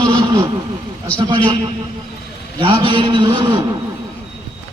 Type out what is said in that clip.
రోజులు కష్టపడి 58 రోజులు.